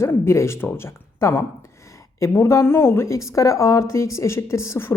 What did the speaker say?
1'e eşit olacak. Tamam. Buradan ne oldu? X kare artı x eşittir 0.